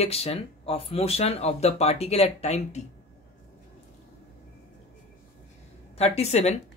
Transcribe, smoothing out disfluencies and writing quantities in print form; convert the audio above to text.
Direction of motion of the particle at time t. 37.